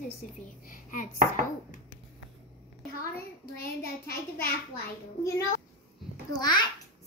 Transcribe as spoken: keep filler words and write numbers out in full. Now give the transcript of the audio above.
This if he had soap. Hot Lando, take the bath later. You know, black.